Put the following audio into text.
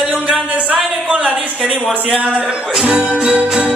Dio un gran desaire con la disque divorciada.